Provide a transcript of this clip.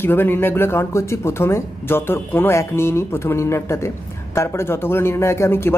কীভাবে নির্ণায়কগুলো কাউন্ট করছি? প্রথমে যত কোনো এক নিয়ে নিই প্রথমে নির্ণায়কটাতে, তারপরে যতগুলো নির্ণায়কে আমি কেবল